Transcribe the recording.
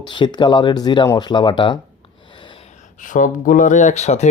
শীতকালারের জিরা মশলা বাটা, সবগুলারে একসাথে।